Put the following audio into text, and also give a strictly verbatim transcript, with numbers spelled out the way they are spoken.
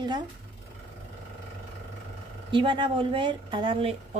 Y van a volver a darle.